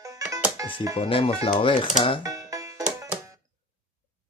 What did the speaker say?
Y si ponemos la oveja,